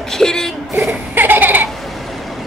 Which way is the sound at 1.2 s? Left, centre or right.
Right.